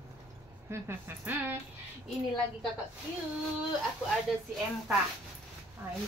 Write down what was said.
Ini lagi kakak Q, aku ada si MK. Nah, ini.